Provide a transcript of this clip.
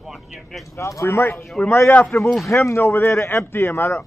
We might have to move him over there to empty him. I don't.